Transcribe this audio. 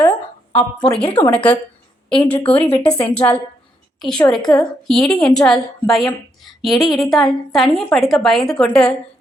அப்புறம் இருக்கு உனக்கு என்று கூறிவிட்டு சென்றாள். கிஷோருக்கு இடி என்றால் பயம். இடி இடித்தால் தனியே படுக்க பயந்து கொண்டு.